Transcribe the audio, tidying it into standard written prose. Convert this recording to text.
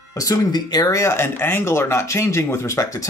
Assuming the area and angle are not changing with respect to